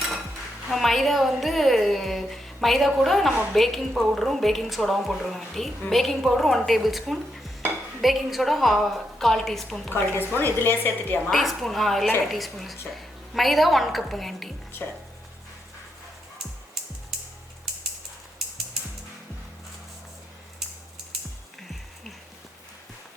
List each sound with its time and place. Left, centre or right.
0.7 s a woman's voice: centre
9.9 s a woman's voice: left
11.3 s a woman's voice: centre